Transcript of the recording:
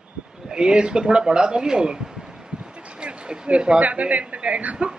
ये इसको थोड़ा बड़ा तो नहीं होगा इसके साथ? ज़्यादा टाइम तक आएगा।